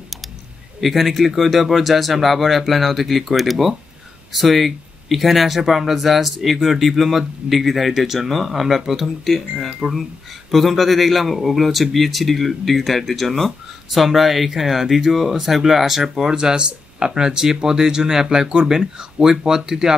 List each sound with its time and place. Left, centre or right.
0.7 s speech: centre